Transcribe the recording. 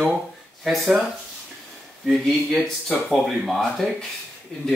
Hesse. Wir gehen jetzt zur Problematik. In der